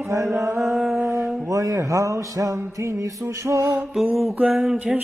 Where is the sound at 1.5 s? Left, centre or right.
Right.